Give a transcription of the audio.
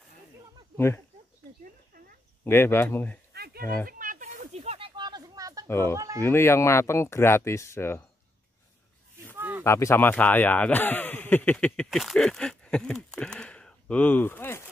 Nggih. Nggih, Mbah. Nah. Oh, ini yang mateng gratis. Tapi sama saya.